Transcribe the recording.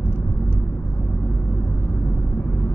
(no speech)